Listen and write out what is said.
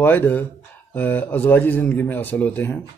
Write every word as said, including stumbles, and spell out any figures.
फ़वाइद अज़वाजी ज़िंदगी में हासिल होते हैं।